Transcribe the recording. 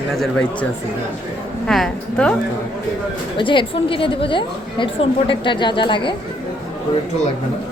হাজার বা ইচ্ছা আছে। হ্যাঁ, তো ওই যে হেডফোন কিনে দেবো, যে হেডফোন প্রোটেক্টার যা যা লাগে। একটু লাগবে না।